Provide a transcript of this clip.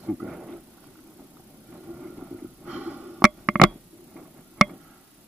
Сука.